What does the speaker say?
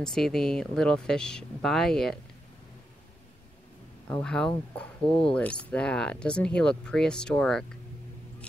See the little fish by it. Oh, how cool is that? Doesn't he look prehistoric?